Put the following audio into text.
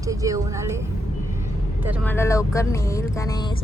ते जेवून आले तर मला लवकर नेईल का नाही.